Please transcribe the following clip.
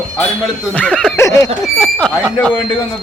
അത് നിങ്ങൾ തിന്നു. അതിന്റെ വേണ്ടി.